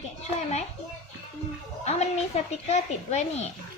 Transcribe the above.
แกะช่วยไหม อ๋อมันมีสติกเกอร์ติดด้วยนี่